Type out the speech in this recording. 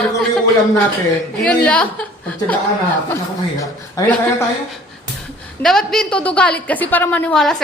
Kung yung ulam natin. Yun lang. Pagtiyagaan natin, ako mahirap. Ayun na, kaya tayo. Dapat din todo galit kasi para maniwala sa